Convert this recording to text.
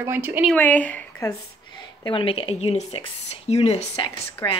They're going to anyway, because they want to make it a unisex